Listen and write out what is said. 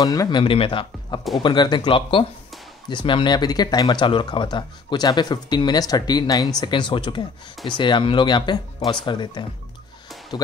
में मेमोरी में था। आपको ओपन करते हैं क्लॉक को, जिसमें हमने यहाँ पे देखिए टाइमर चालू रखा हुआ था। कुछ यहाँ पे 15 मिनट्स 39 सेकेंड्स हो चुके हैं, जिसे हम लोग यहाँ पे पॉज कर देते हैं। तो।